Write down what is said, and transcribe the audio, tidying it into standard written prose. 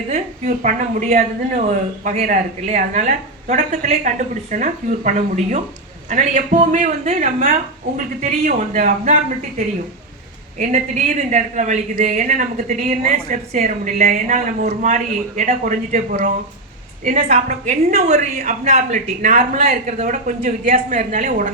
Cure பண்ண முடியாததுன்னு ஒரு வகைரா இருக்கு இல்லையா? அதனால தொடக்கத்திலே கண்டுபிடிச்சோன்னா க்யூர் பண்ண முடியும். அதனால எப்போவுமே வந்து நம்ம உங்களுக்கு தெரியும், அந்த அப்நார்மலிட்டி தெரியும். என்ன திடீர்னு இந்த இடத்துல வலிக்குது, என்ன நமக்கு திடீர்னு ஸ்டெப்ஸ் ஏற முடியல, என்னால் நம்ம ஒரு மாதிரி எடை குறைஞ்சிட்டே போகிறோம், என்ன சாப்பிட, என்ன ஒரு அப்நார்மலிட்டி நார்மலாக இருக்கிறத விட கொஞ்சம் வித்தியாசமாக இருந்தாலே உடனே.